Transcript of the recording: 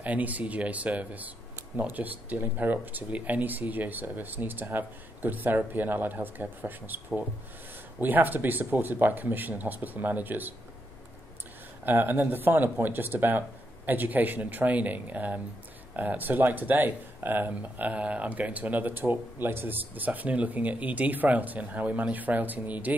Any CGA service, not just dealing perioperatively, any CGA service needs to have good therapy and allied healthcare professional support. We have to be supported by commission and hospital managers. And then the final point, just about education and training. So like today, I'm going to another talk later this afternoon looking at ED frailty and how we manage frailty in the ED.